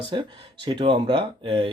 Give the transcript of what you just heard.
আছে, সেটাও আমরা।